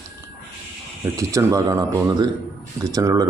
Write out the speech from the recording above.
Kitchen ഭാഗമാണ് പോകുന്നത്. കിച്ചണിലുള്ള.